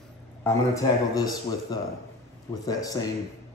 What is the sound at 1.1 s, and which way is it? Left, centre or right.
Speech, centre.